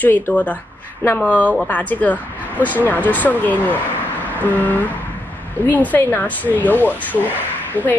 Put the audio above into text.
最多的。那么我把这个不死鸟就送给你，运费呢是由我出，不会。